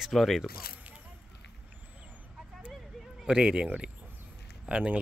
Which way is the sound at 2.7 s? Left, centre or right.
Centre.